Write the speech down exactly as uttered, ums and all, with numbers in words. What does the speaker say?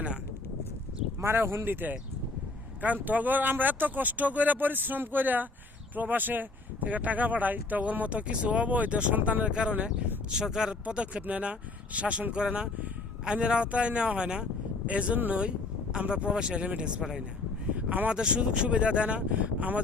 না, মারে হুন্ডিতে। কারণ তগর আমরা এত কষ্ট করে পরিশ্রম করে প্রবাসে থেকে টাকা পাঠাই, তগর মতো কিছু অবৈধ সন্তানের কারণে সরকার পদক্ষেপ নেয় না, শাসন করে না, আইনের আওতায় নেওয়া হয় না। এজন্যই আমরা প্রবাসে রেমিটেন্স পাঠাই না, আমাদের সুযোগ সুবিধা দেয় না আমাদের।